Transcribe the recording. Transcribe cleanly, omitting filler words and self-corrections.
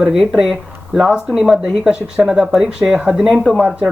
ಇಟ್ಟರೆ ಲಾಸ್ಟ್ ನಿಮ್ಮ ದೈಹಿಕ ಶಿಕ್ಷಣದ ಪರೀಕ್ಷೆ 18 ಮಾರ್ಚ್.